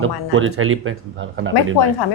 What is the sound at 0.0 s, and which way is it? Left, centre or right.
Speech, right.